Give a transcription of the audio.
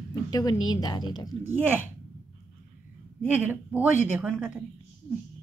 मिट्टू को नींद आ रही है। ये देख लो, पोज देखो इनका। तने।